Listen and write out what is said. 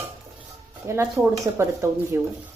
याला थोडंसं परतवून घेऊ.